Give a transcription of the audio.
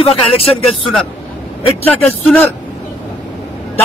ఒక ఎలక్షన్ గెలుస్తున్నారు. ఎట్లా గెలుస్తున్నారు?